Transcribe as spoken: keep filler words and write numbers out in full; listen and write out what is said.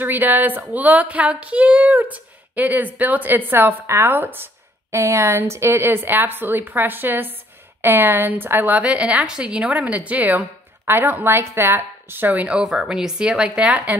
Doritos, look how cute. It is built itself out and it is absolutely precious and I love it. And actually, you know what I'm gonna do? I don't like that showing over when you see it like that. And